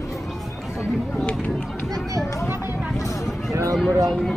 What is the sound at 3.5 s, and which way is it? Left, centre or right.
Speech, right.